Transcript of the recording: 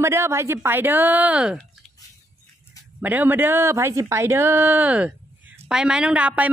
มาเด้อ ไผสิไปเด้อ มาเด้อ มาเด้อ ไผสิไปเด้อ ไปไหมน้องดาวไป